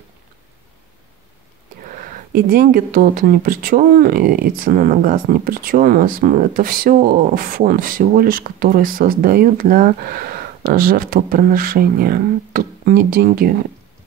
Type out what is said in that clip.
И деньги тут ни при чем, и цена на газ ни при чем. Это все фон всего лишь, который создают для жертвоприношения. Тут не деньги.